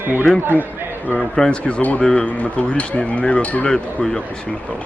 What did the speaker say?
Ринку українські заводи металургічні не виготовляють такої якості металу.